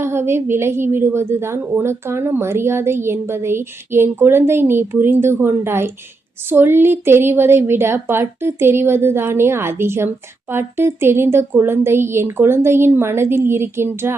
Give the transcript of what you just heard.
விலகிவிடுவதுதான் உனக்கான மரியாதை என்பதை என் குழந்தை நீ புரிந்து கொண்டாய். சொல்லி தெரிவதை விட பட்டு தெரிவதுதானே அதிகம். பட்டு தெளிந்த குழந்தை என் குழந்தையின் மனதில் இருக்கின்ற.